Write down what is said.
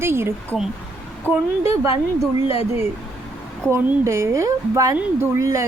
இருக்கும். கொண்டு வந்துள்ளது, கொண்டு வந்துள்ளது.